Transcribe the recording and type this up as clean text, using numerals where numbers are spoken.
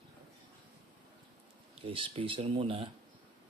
Okay, spacer muna.